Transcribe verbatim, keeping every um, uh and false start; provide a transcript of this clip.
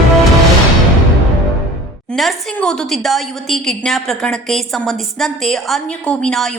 Nursing ಓದುತ್ತಿದ್ದ ಯುವತಿ kidnap ಪ್ರಕರಣಕ್ಕೆ ಸಂಬಂಧಿಸಿದಂತೆ ಅನ್ಯ ಕೋಮಿನ.